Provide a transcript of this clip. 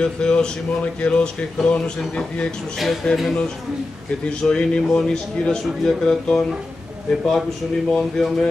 Ο Θεός ημών ο καιρός και χρόνους εν τη θεία εξουσία τέμενος και τη ζωήν ημών εις χείρα σου διακρατών, επάκουσον ημών δεομένων.